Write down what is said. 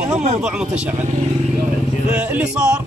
هم موضوع متشعب. اللي صار.